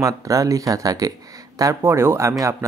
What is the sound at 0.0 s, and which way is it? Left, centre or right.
Speech, right.